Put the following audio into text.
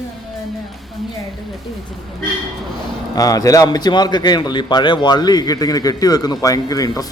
തന്നെ ഭംഗിയായിട്ട് കെട്ടി വെച്ചിരിക്കുന്നു. ആ, ചില അമ്മച്ചിമാർക്കൊക്കെ ഉണ്ടല്ലോ ഈ പഴയ വള്ളി ഇട്ടിട്ട് ഇങ്ങനെ കെട്ടി വെക്കുന്ന ഭയങ്കര ഇൻട്രസ്റ്റ്.